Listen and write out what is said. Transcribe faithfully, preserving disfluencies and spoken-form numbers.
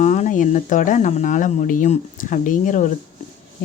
எண்ணத்தோடு நம்மளால் முடியும் அப்படிங்கிற ஒரு.